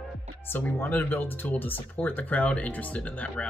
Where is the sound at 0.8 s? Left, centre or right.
Left.